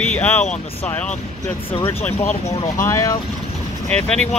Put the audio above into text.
BO on the side. I don't know if that's originally Baltimore, Ohio. If anyone